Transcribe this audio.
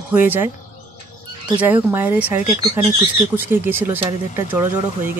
হয়ে যায়। তো যাই হোক, মায়ের এই শাড়িটা একটুখানি কুচকে কুচকে গেছিলো, চারিদিকটা জড়ো জড়ো হয়ে।